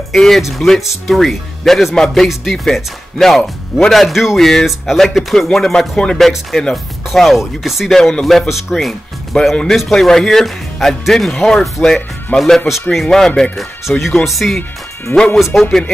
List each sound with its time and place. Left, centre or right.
0.1 s speech: centre
7.9 s speech: centre
12.4 s speech: centre
15.1 s speech: left
15.5 s speech: centre